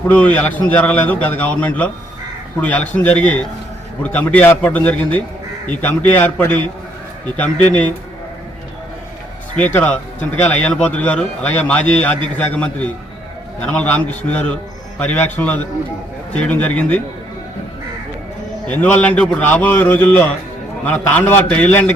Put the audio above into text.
ఇప్పుడు ఎలక్షన్ జరగలేదు గత గవర్నమెంట్లో. ఇప్పుడు ఎలక్షన్ జరిగి ఇప్పుడు కమిటీ ఏర్పడడం జరిగింది. ఈ కమిటీ ఏర్పడి ఈ కమిటీని స్పీకర్ చింతకాయల అయ్యన్నపాత్రుడు గారు, అలాగే మాజీ ఆర్థిక శాఖ మంత్రి యనమల రామకృష్ణ గారు పర్యవేక్షణలో చేయడం జరిగింది. ఎందువల్లంటే ఇప్పుడు రాబోయే రోజుల్లో మన తాండవ టైలాండ్.